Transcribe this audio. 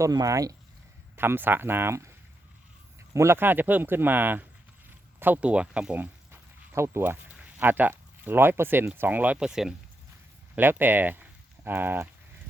ต้นไม้ ทำสระน้ำ มูลค่าจะเพิ่มขึ้นมา เท่าตัวครับผม เท่าตัวอาจจะ100% 200%แล้วแต่